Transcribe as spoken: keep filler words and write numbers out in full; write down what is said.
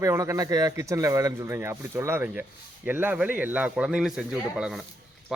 உனக்கு என்ன கிச்சனில் வேலைன்னு சொல்கிறீங்க. அப்படி சொல்லாதீங்க. எல்லா வேலையும் எல்லா குழந்தைங்களும் செஞ்சு விட்டு பழகணும்.